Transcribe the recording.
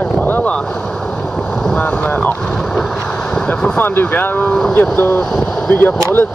Armarna va. Men ja. Det får fan duga. Det var gött att bygga på lite.